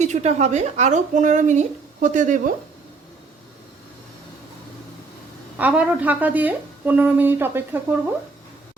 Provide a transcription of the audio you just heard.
কিছুটা হবে, আরও 15 মিনিট হতে দেব। আবারও ঢাকা দিয়ে 15 মিনিট অপেক্ষা করব।